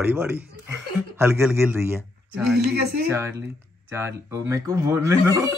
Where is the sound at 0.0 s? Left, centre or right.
Centre.